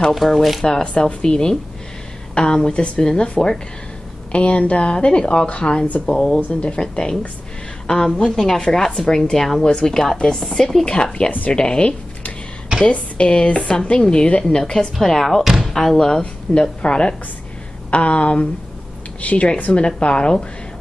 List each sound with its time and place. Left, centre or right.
0.1 s speech: centre
1.0 s a woman's voice: centre
6.5 s a woman's voice: left
10.9 s a woman's voice: left
16.1 s a woman's voice: left